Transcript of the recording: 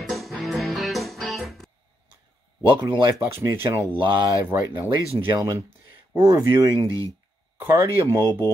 Welcome to the Lifebox Media Channel live right now. Ladies and gentlemen, we're reviewing the KardiaMobile